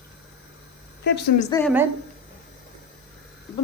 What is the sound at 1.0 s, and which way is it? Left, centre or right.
Speech, left.